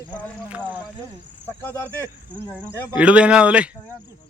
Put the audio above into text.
ఇడు ఏం కావాలి.